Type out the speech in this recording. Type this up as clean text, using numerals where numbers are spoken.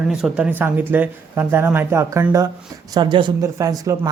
स्वतःनी सांगितलं आहे, कारण त्यांना माहिती आहे अखंड सर्जा सुंदर फॅन्स क्लब.